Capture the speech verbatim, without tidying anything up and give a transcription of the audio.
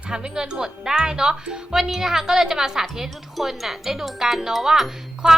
ทำให้เงินหมดได้เนาะวันนี้นะคะก็เลยจะมาสาธิตให้ทุกคนน่ะได้ดูกันเนาะว่าความ